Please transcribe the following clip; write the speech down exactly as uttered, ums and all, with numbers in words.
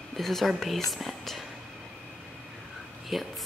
This is our basement. It's